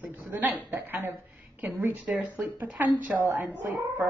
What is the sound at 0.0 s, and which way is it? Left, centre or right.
A man's voice, right.